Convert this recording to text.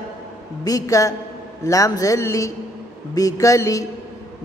বিকা, লাম জের লি, বিকালি।